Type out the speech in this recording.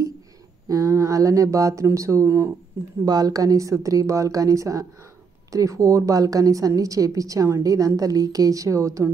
అలానే bathrooms, balconies, 3 balconies, 3-4 balconies అన్నీ చేపించామండి. ఇదంతా లీకేజ్ అవుతుంది.